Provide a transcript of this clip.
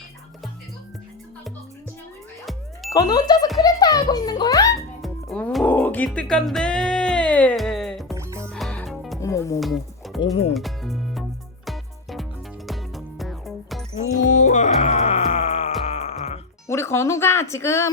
건우 혼자서 크레타 하고 있는 거야? 오, 기특한데. 어머 어머 어머 어머. 우와. 우리 건우가 지금.